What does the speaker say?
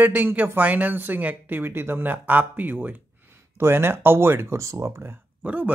Operating કે financing activity તમને આપી હોય તો એને અવોઇડ કરશું આપણે, બરોબર?